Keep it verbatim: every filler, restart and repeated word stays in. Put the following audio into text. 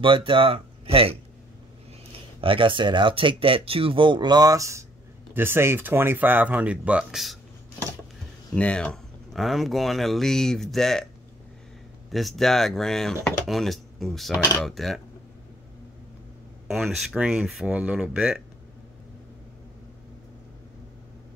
But, uh, hey, like I said, I'll take that two volt loss to save twenty-five hundred bucks. Now, I'm going to leave that, this diagram on this, ooh, sorry about that, on the screen for a little bit.